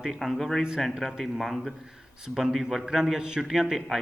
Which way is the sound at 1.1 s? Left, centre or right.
Centre.